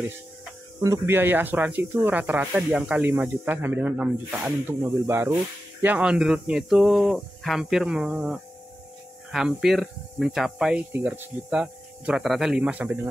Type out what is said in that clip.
Untuk biaya asuransi itu rata-rata di angka 5 juta sampai dengan 6 jutaan untuk mobil baru yang on the road-nya itu hampir mencapai 300 juta, itu rata-rata 5 sampai dengan